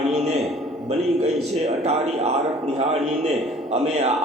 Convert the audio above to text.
બની ગઈ છે અટારી આરત નિહાળીને. અમે આ.